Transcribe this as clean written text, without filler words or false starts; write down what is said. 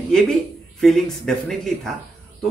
ये भी feelings definitely था। तो।